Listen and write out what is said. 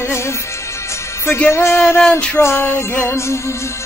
Forget and try again.